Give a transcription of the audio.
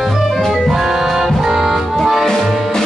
(no speech)